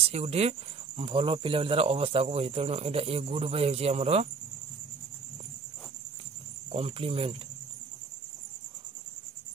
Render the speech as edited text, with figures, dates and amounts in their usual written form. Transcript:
ସେ ଗୋଟିଏ ଭଲ ପିଲା ବୋଲି ତାର ଅବସ୍ଥାକୁ ବୁଝେ। ତେଣୁ ଏଇଟା ଏ ଗୁଡ୍ ବୟ ହେଉଛି ଆମର କମ୍ପ୍ଲିମେଣ୍ଟ।